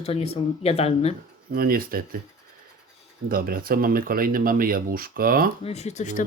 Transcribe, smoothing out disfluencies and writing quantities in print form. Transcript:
To nie są jadalne. No niestety. Dobra, co mamy kolejne? Mamy jabłuszko. No jeśli coś tam.